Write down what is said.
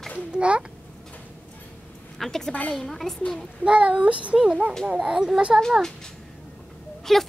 لا. عم تكذب علي، ما أنا سمينه. لا لا مش سمينة، لا لا لا، انت ما شاء الله. حلف.